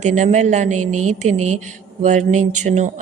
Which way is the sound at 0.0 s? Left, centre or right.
Right.